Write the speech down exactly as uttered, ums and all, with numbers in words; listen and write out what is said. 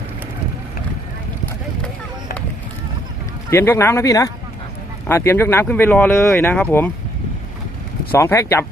เตรียมยกน้ำนะพี่นะ อ่าเตรียมยกน้ำขึ้นไปรอเลยนะครับผม สองแพ็คจับ